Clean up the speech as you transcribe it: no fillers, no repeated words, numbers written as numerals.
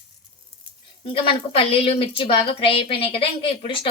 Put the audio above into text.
ఇంకా మనకు పల్లీలు మిర్చి బాగా ఫ్రై అయిపోయినాయి కదా. ఇంకా ఇప్పుడు స్టవ్